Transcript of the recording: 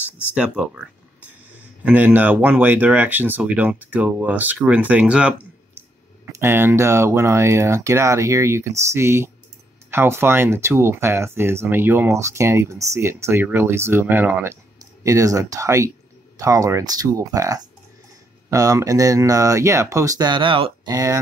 Stepover. And then one-way direction so we don't go screwing things up. And when I get out of here, you can see how fine the tool path is. I mean, you almost can't even see it until you really zoom in on it. It is a tight tolerance tool path. And then, yeah, post that out. And